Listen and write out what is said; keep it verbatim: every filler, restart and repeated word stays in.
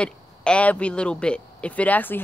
Every little bit. If it actually